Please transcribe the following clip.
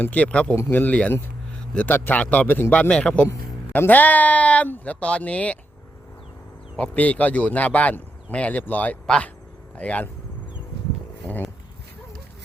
เงินเก็บครับผมเงินเหรียญเดี๋ยวตัดฉากตอนไปถึงบ้านแม่ครับผมแทมแทมแล้วตอนนี้ ป๊อปปี้ก็อยู่หน้าบ้านแม่เรียบร้อยไปไปกัน